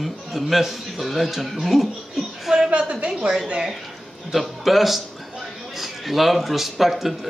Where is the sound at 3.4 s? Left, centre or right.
Right.